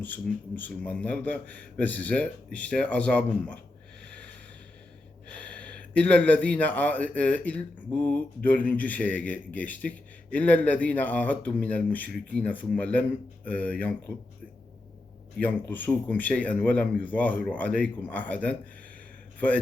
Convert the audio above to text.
Müslümanlar da ve size işte azabım var. İllellezîne bu dördüncü şeye geçtik. İllellezîne ahadtum minel müşrikîne thumme lem yankusukum şey'en ve lem yuzahiru aleykum ahaden.